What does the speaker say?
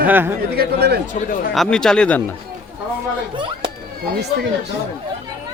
হ্যাঁ হ্যাঁ, আপনি চালিয়ে দেন না। নিচ থেকে।